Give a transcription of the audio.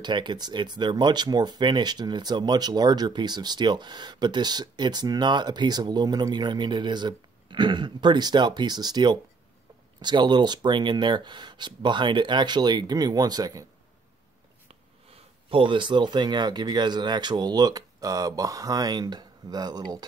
They're much more finished, and it's a much larger piece of steel. But it's not a piece of aluminum, you know what I mean? It is a pretty stout piece of steel. It's got a little spring in there behind it. Actually, give me 1 second. Pull this little thing out, give you guys an actual look behind that little